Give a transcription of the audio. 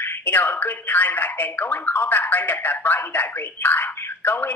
You know, a good time back then. Go and call that friend up that brought you that great time. Go in.